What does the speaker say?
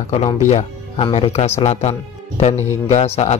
Kolombia, Amerika Selatan, dan hingga saat